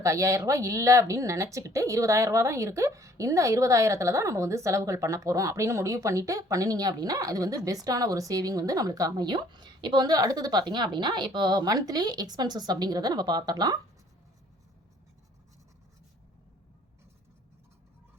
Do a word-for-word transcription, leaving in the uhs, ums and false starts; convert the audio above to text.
ஐயாயிரம் ரூபாய் இல்லை அப்படின்னு நினச்சிக்கிட்டு இருபதாயிரம் ரூபா தான் இருக்குது, இந்த இருபதாயிரத்தில் தான் நம்ம வந்து செலவுகள் பண்ண போகிறோம் அப்படின்னு முடிவு பண்ணிட்டு பண்ணினீங்க அப்படின்னா அது வந்து பெஸ்ட்டான ஒரு சேவிங் வந்து நம்மளுக்கு அமையும். இப்போ வந்து அடுத்தது பார்த்தீங்க அப்படின்னா இப்போ மந்த்லி எக்ஸ்பென்சஸ் அப்படிங்கிறத நம்ம பார்த்துடலாம்.